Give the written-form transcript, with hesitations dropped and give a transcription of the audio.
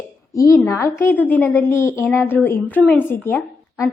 ಈ 4-5 ದಿನದಲ್ಲಿ ಏನಾದರೂ ಇಂಪ್ರೂವ್ಮೆಂಟ್ಸ್ ಇದೆಯಾ? ಅಂತ.